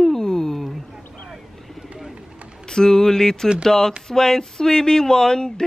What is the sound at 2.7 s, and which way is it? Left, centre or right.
Speech, centre.